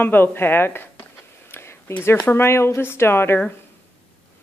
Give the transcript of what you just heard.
Combo pack. These are for my oldest daughter.